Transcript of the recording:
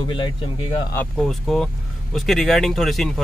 भी लाइट चमकेगा आपको उसको उसके रिगार्डिंग थोड़ी सी।